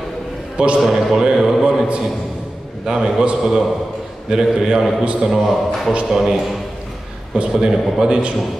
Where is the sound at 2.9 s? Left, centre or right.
Centre; by 5.3 s right.